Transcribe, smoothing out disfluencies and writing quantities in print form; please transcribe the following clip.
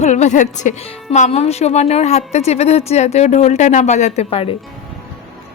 ঢোল বাজাচ্ছে। মামাম সমানে ওর হাতটা চেপে ধরছে যাতে ও ঢোলটা না বাজাতে পারে।